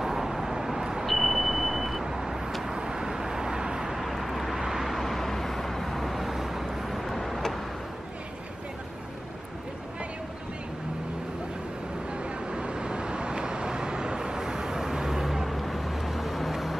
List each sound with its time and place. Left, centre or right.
0.0 s vehicle: centre
4.9 s vehicle: centre
12.1 s vehicle: right; by 16.7 s centre